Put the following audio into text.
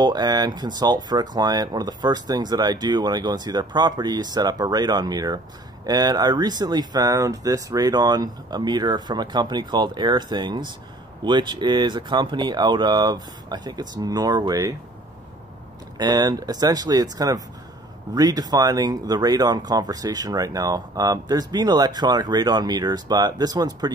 And consult for a client, one of the first things that I do when I go and see their property is set up a radon meter. And I recently found this radon meter from a company called Airthings, which is a company out of, I think it's Norway. And essentially it's kind of redefining the radon conversation right now. There's been electronic radon meters, but this one's pretty